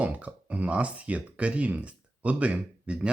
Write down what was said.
У нас є така рівність. 1 відняти.